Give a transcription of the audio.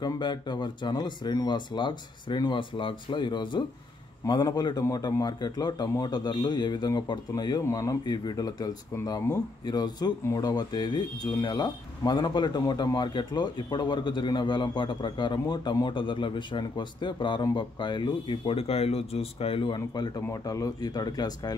Welcome back to our channel Srinivas vlogs. Srinivas లాగ్స్లో ఈరోజు Madanapalle tomato మార్కెట్లో tomato ధరలు ఏ విధంగా పడుతున్నాయో మనం ఈ వీడియోలో తెలుసుకుందాము. ఈరోజు 3వ తేదీ జూన్ నెల. మదనపల్లి టమోటా మార్కెట్లో ఇప్పటి వరకు జరిగిన వేలంపాట ప్రకారము టమోటా ధరల విషయానికి వస్తే ప్రారంభ కాయలు, ఈ పొడికాయలు, జ్యూస్ కాయలు, అనుపాలి టమోటాలు, ఈ థర్డ్ క్లాస్ కాయలు.